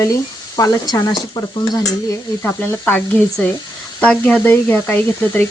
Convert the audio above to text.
पालक छान अशी परतून झालेली आहे. इथं आपल्याला ताक घ्यायचं आहे. ताक घ्या, दही घ्या, काही घेतलं तरी.